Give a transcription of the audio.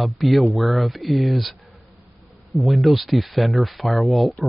be aware of is Windows Defender Firewall.